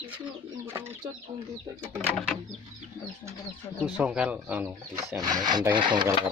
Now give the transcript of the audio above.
Itu merucut buntute kepiye? Itu songkel anu isen, kentenge songkel.